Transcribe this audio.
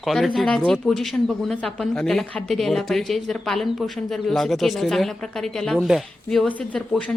तर झाडाची पोझिशन बघूनच आपण त्याला खाद्य द्यायला पाहिजे. जर पालन पोषण जर व्यवस्थित केलं, चांगल्या प्रकारे त्याला बोंड्या व्यवस्थित जर पोषण.